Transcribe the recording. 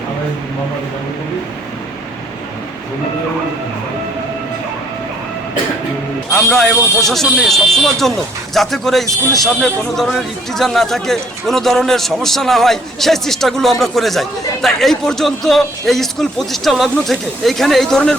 আমরা এবং প্রশাসন নিয়ে সবসময়ের জন্য যাতে করে স্কুলের সামনে কোনো ধরনের ইফটিজার না থাকে, কোনো ধরনের সমস্যা না হয়, সেই চেষ্টাগুলো আমরা করে যাই। তাই এই পর্যন্ত এই স্কুল প্রতিষ্ঠা লগ্ন থেকে এইখানে এই ধরনের।